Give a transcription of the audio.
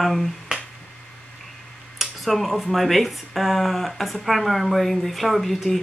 Some of my base. As a primer, I'm wearing the Flower Beauty.